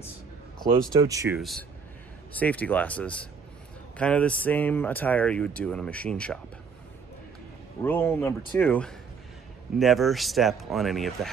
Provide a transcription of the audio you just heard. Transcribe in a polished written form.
Closed-toed shoes, safety glasses, kind of the same attire you would do in a machine shop. Rule number two, never step on any of the